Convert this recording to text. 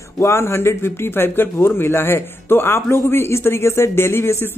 155 का फ्लोर मिला है। तो आप लोगों को भी इस तरीके से डेली बेसिस।